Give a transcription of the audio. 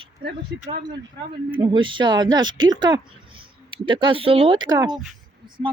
Треба ще правильно. Угощала. Да, шкірка така солодка. Смаку.